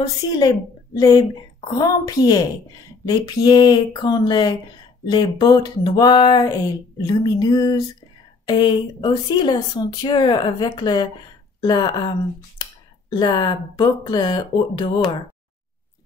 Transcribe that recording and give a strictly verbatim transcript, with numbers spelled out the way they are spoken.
Aussi les, les grands pieds, les pieds con les, les bottes noires et lumineuses, et aussi la ceinture avec le, la, um, la boucle d'or.